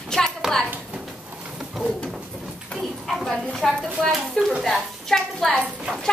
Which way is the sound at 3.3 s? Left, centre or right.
Centre.